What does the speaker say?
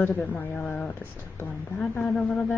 Little bit more yellow just to blend that out a little bit.